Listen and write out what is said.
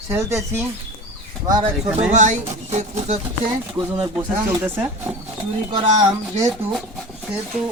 সেলতেছি। আমার এক ছোট ভাই সে কুচাচ্ছে, কুচানোর প্রসেস চলতেছে। চুরি করা আম যেহেতু সেহেতু।